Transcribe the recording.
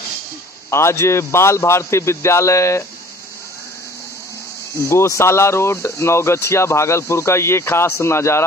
आज बाल भारती विद्यालय गौशाला रोड नवगछिया भागलपुर का ये खास नज़ारा।